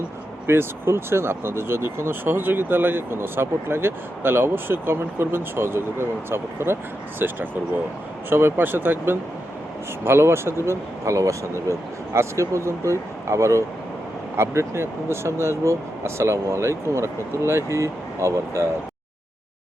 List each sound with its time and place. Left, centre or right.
0.4 s speech: right